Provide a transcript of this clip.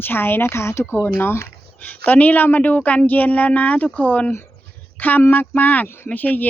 ใช้นะคะทุกคนเนาะ ตอนนี้เรามาดูกันเย็นแล้วนะทุกคน ค่ำมากๆ ไม่ใช่เย็น